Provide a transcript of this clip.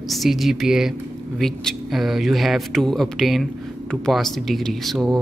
CGPA which you have to obtain to pass the degree. So